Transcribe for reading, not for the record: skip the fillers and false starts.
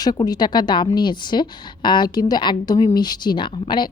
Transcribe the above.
120 টাকা দাম নিয়েছে, কিন্তু একদমই মিষ্টি না, মানে।